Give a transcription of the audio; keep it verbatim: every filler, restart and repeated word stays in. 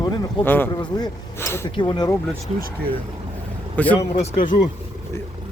Вони хлопці Ага. привезли, отакі вони роблять штучки. Ось Я вам розкажу.